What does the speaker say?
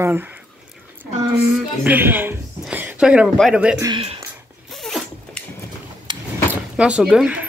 So I can have a bite of it. Smells so good.